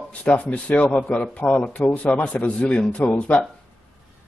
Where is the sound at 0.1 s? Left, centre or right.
Centre.